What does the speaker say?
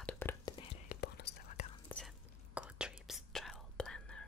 Per ottenere il bonus vacanze. Go Trips Travel Planner.